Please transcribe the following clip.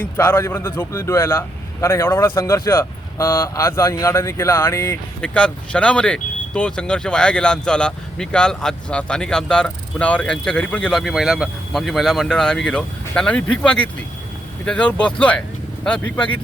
4 वाजेपर्यंत झोपली डोळ्याला, कारण एवढा मोठा संघर्ष आज हिंगाडाने केला आणि एका क्षणामध्ये तो संघर्ष वाया गेला आमचा. मी काल आज स्थानिक आमदार कुणावर यांच्या घरी पण गेलो. आम्ही आमची महिला मंडळ आम्ही गेलो, त्यांना मी भीक मागितली. मी त्याच्यावर बसलो आहे, त्यांना भीक मागितली.